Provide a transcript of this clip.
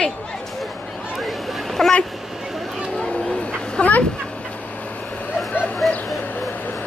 Come on. Come on.